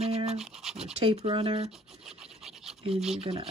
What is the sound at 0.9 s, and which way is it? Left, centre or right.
Speech, right.